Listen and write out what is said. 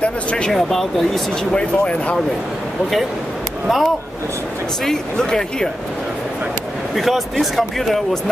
Demonstration about the ECG waveform and heart rate. Okay, now see, look at here. Because this computer was